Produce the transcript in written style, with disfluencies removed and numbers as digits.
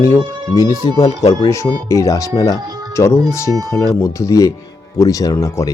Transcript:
Municipal corporation এই রাসমেলা চরম শৃঙ্খলার মধ্য দিয়ে পরিচালনা করে।